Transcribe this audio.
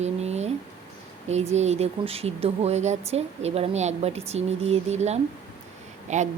নিয়ে এই যে এই দেখুন সিদ্ধ হয়ে গেছে। এবার আমি এক বাটি চিনি দিয়ে দিলাম। এক।